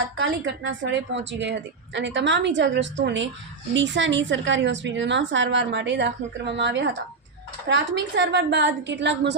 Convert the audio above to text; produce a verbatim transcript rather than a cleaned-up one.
તાત્કાલિક ઘટના સ્થળે પહોંચી ગઈ હતી અને તમામ ઇજાગ્રસ્તોને ડીસાની સરકારી હોસ્પિટલમાં સારવાર માટે દાખલ કરવામાં આવ્યા હતા. પ્રાથમિક સારવાર બાદ કેટલાક મુસાફરો.